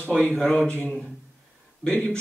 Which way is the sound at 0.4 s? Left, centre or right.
Centre.